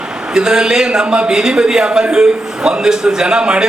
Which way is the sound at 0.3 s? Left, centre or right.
Centre.